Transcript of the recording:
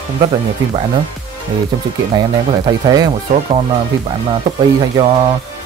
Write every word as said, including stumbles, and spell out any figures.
Cũng rất là nhiều phiên bản nữa. Thì trong sự kiện này anh em có thể thay thế một số con phiên bản top y thay cho.